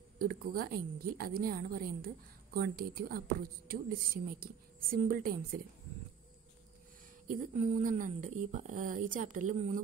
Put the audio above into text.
എടുക്കുക എങ്കിൽ അതിനെയാണ് പറയുന്നത് quantitative approach to decision making. Simple ടേംസിൽ ഇത് മൂന്നെണ്ണം ഉണ്ട്. ഈ ചാപ്റ്ററിൽ മൂന്ന്.